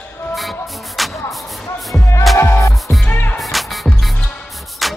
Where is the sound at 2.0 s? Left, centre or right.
Left.